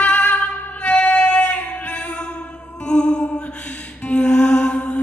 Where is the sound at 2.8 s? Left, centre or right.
Centre.